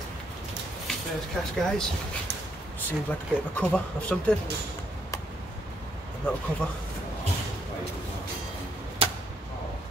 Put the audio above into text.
First cast, guys. Seems like a bit of a cover of something. A metal cover.